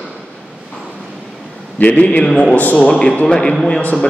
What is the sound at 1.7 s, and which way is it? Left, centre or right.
A man's voice, left.